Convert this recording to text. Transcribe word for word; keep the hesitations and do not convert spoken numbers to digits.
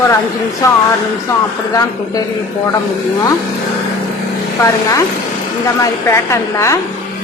ஒரு அஞ்சு நிமிஷம், ஆறு நிமிஷம் அப்படி தான் டுட்டோரியல் போட முடியும். பாருங்கள், இந்த மாதிரி பேட்டர்னில்.